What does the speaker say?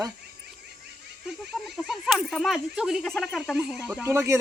तुम्ही पण कशाला सांगता माझी चुगली कशाला करता माहेरात जाऊन? पण तुला गेलं.